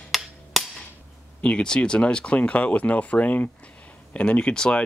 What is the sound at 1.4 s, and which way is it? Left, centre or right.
Speech, centre.